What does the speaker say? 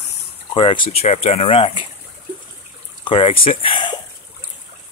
Corax trapped on a rock. Corax, sit.